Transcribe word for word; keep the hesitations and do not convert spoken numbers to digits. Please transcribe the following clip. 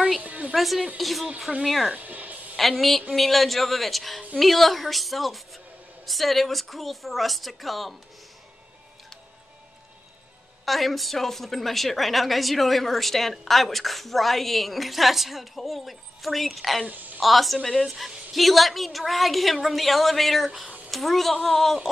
Resident Evil premiere and meet Milla Jovovich. Milla herself said it was cool for us to come. I am so flipping my shit right now, guys. You don't even understand. I was crying. That's how totally freaked and awesome it is. He let me drag him from the elevator through the hall.